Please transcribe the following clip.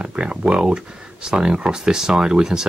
World. Sliding across this side, we can set